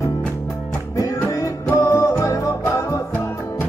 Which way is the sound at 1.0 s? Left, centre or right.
Left.